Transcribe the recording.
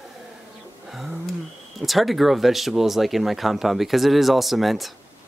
It's hard to grow vegetables like in my compound because it is all cement.